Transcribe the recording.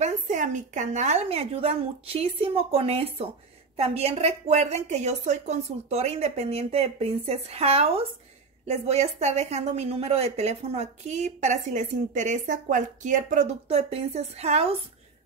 Suscríbanse a mi canal, me ayuda muchísimo con eso. También recuerden que yo soy consultora independiente de Princess House. Les voy a estar dejando mi número de teléfono aquí para si les interesa cualquier producto de Princess House.